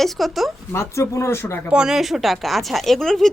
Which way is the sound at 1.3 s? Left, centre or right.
Left.